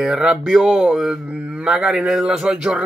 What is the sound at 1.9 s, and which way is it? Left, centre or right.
Speech, centre.